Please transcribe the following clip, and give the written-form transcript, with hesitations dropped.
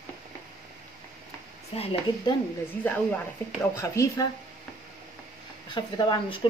سهلة جدا ولذيذه قوي على فكرة وخفيفة، اخف طبعا مش كل.